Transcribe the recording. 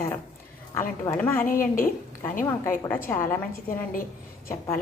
అలాంటి వాళ్ళు మానేయండి. కానీ వంకాయ కూడా చాలా మంచిదేనండి. చెప్పాలి.